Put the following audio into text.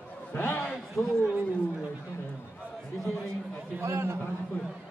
Thanks. É isso mesmo. É ligeiro, hein? Aqui não é vontade foi.